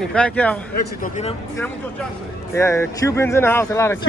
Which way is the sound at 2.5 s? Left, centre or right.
Centre.